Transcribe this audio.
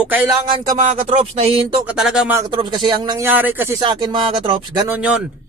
Kailangan ka mga katrops, nahihinto ka talaga mga katrops, kasi ang nangyari kasi sa akin mga katrops, ganun yon.